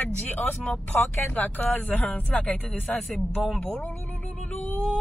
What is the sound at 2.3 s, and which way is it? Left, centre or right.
Speech, left.